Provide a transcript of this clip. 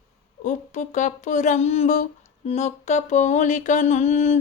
ఉప్పు కప్పు రంబు నొక్క పోలిక నుండు.